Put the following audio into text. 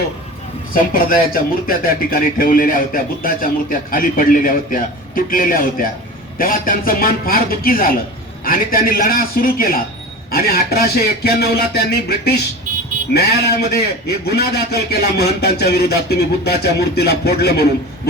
संप्रदायाच्या मूर्त्या त्या ठिकाणी ठेवलेल्या होत्या, बुद्धाच्या मूर्त्या खाली पडलेल्या होत्या, तुटलेल्या होत्या. तेव्हा त्यांचं मन फार दुःखी झालं आणि त्यांनी लढा सुरू केला आणि 1891 ला त्यांनी ब्रिटिश न्यायालयामध्ये एक गुन्हा दाखल केला महंतांच्या विरोधात, तुम्ही बुद्धाच्या मूर्तीला फोडलं म्हणून.